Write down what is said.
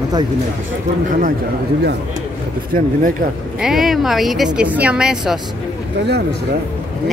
Μετά οι γυναίκες. Τώρα μηχανάκια, με δουλειά. Κατευθείαν γυναίκα. Μα είδες και εσύ αμέσως. Ιταλιάνες, ρε.